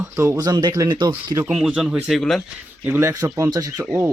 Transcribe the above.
তো ওজন দেখলেনই তো কীরকম ওজন হয়েছে এগুলার, এগুলো 150 100। ও।